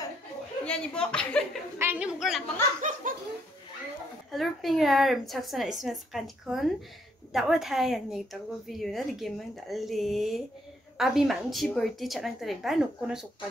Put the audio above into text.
Ia nibo. Angni mukro lapanga. Hello, ripengrang, rimchaksoa na·simang sakantikon. Da·o tai angni gitalgipa video-na dakeming da·alde abi ma·angchi birthday cha·na gita re·baa, nokona sokba.